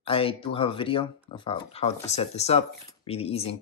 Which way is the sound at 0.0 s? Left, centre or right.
Centre.